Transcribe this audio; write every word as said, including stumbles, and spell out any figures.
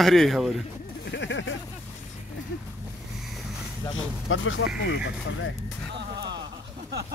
Грей, говорю. Под выхлопную подставляй.